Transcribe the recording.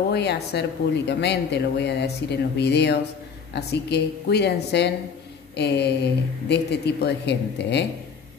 Voy a hacer públicamente, lo voy a decir en los videos, así que cuídense de este tipo de gente, ¿eh?